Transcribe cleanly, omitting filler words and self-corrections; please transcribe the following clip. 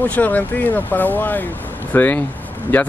Muchos argentinos, Paraguay. Sí. Ya.